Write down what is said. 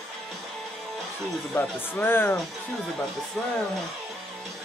She was about to slam. She was about to slam her.